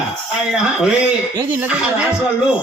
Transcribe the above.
ఆయన వాళ్ళు.